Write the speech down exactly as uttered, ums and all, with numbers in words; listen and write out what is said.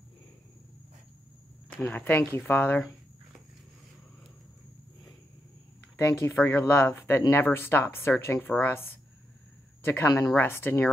And I thank you, Father. Thank you for your love that never stops searching for us to come and rest in your